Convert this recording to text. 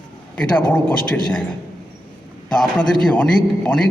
এটা বড় কষ্টের জায়গা। তা আপনাদেরকে অনেক অনেক।